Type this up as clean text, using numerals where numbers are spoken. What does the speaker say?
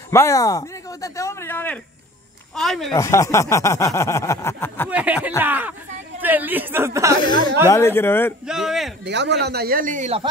Vaya. Mire cómo está este hombre, ya va a ver. Ay, me dejé. ¡Huela! ¡Qué listo está! Dale, quiero ver. Ya va a ver. Digamos la Nayeli y la